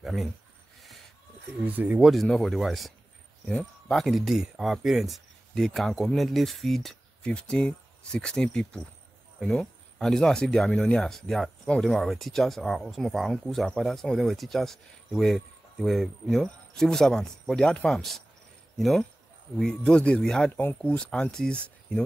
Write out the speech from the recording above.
I mean, the word is not for the wise. You know, back in the day, our parents, they can conveniently feed 15, 16 people, you know, and it's not as if they are millionaires. They are, some of them were teachers, some of our uncles, our fathers, some of them were teachers. They were, you know, civil servants, but they had farms. You know, those days we had uncles, aunties, you know.